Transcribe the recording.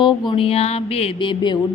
ગુણ્યા 2, 2 2.